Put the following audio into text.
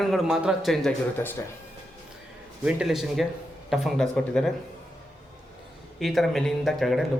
ಮಾತ್ರ ಚೇಂಜ್ ಆಗಿರುತ್ತೆ ಅಷ್ಟೇ. ವೆಂಟಿಲೇಷನ್ಗೆ ಟಫನ್ ಗ್ಲಾಸ್ ಕೊಟ್ಟಿದ್ದಾರೆ. ಈ ಥರ ಮೇಲಿಂದ ಕೆಳಗಡೆ ಲುಕ್.